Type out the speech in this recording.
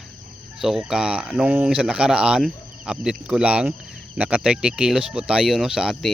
So nung sa nakaraan, update ko lang, naka 30 kilos po tayo, no, sa ating.